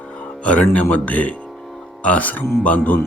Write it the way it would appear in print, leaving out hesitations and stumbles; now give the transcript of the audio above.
अरण्यामध्ये आश्रम बांधून.